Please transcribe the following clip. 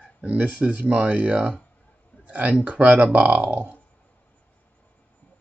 And this is my Incrediball.